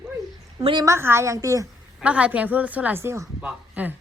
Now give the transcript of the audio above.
มื้อนี้มาขายอย่างตีมาขายแผงโซลาร์เซลล์ บอก เออ